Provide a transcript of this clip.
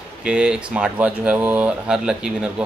कि एक smart watch जो है वो हर लकी विनर को।